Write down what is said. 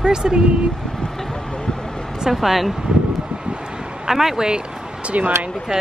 University. So fun. I might wait to do mine because